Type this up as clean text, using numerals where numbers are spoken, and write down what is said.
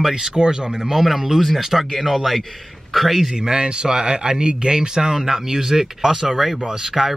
Somebody scores on me. The moment I'm losing, I start getting all like crazy, man. So I need game sound, not music. Also, Ray brought Sky.